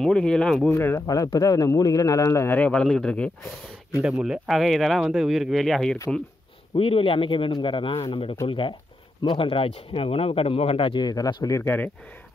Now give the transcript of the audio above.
மூலிகையெல்லாம் பூமியில் இப்போ தான் இந்த மூலிகைலாம் நல்லா நல்லா நிறைய வளர்ந்துக்கிட்டு இருக்குது இந்த முள். ஆக இதெல்லாம் வந்து உயிருக்கு வேலியாக இருக்கும். உயிர் வேலி அமைக்க வேண்டுங்கிறது தான் நம்மளோட கொள்கை. மோகன்ராஜ், உணவு காடு மோகன்ராஜ் இதெல்லாம் சொல்லியிருக்காரு.